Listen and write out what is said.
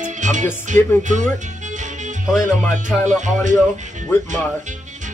I'm just skipping through it, playing on my Tyler Audio with my